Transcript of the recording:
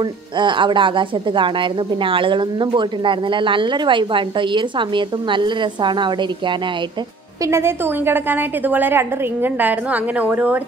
അവിടെ ആകാശത്ത് കാണാമായിരുന്നു. പിന്നെ ആളുകളൊന്നും പോയിട്ടുണ്ടായിരുന്നില്ല. നല്ലൊരു വൈബാണ് കേട്ടോ. ഈ ഒരു സമയത്തും നല്ല രസമാണ് അവിടെ ഇരിക്കാനായിട്ട്. പിന്നെ അതേ തൂങ്ങിക്കിടക്കാനായിട്ട് ഇതുപോലെ രണ്ട് റിങ് ഉണ്ടായിരുന്നു. അങ്ങനെ ഓരോരുത്തർ.